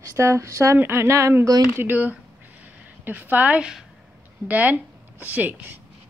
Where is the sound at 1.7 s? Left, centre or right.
Right.